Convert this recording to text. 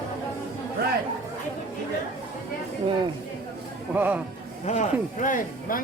Right. Wow. Right.